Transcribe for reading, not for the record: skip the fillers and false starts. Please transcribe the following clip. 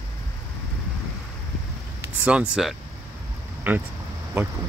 Sunset. It's like